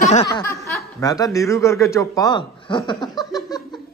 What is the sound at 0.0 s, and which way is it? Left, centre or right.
Speech, centre.